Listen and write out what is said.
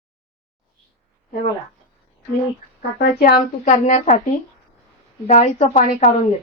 हे बघा, मी कटाची आमटी करण्यासाठी डाळीचं पाणी काढून घेते.